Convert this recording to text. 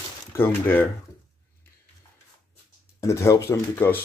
comb there. And it helps them because